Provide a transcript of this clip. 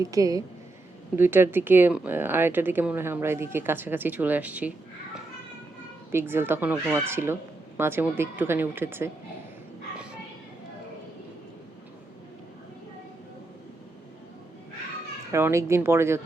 দিকে 2টার দিকে 2:30টার দিকে মনে হয় আমরা এদিকে কাছাকাছি চলে আসছি। পিক্সেল তখনও ঘুমাচ্ছিল, মাঝে মধ্যে একটুখানি উঠেছে। আর অনেক দিন পরে।